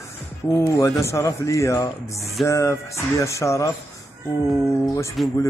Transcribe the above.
وهذا شرف ليا بزاف، حس ليا الشرف. واش بنقول.